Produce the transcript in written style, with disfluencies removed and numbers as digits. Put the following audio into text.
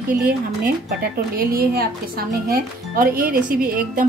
के लिए हमने पोटैटो ले लिए हैं, आपके सामने है। और ये रेसिपी एकदम